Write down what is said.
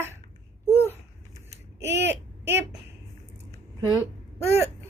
U I Ip พลึก ปึ